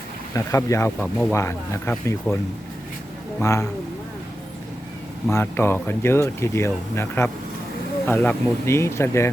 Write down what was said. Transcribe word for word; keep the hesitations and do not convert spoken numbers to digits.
นะครับ ยาวกว่าเมื่อวานนะครับ มีคน มา มาต่อกันเยอะทีเดียวนะครับ หลักหมุดนี้แสดง